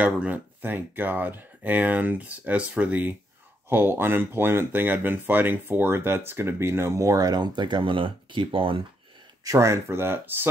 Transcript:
Government, thank God. And as for the whole unemployment thing I'd been fighting for, that's going to be no more. I don't think I'm going to keep on trying for that.